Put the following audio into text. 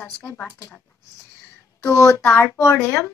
Subscribe বাড়তে থাকে। তো তারপরে।